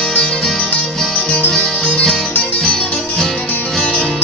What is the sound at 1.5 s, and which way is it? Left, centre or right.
Music, left.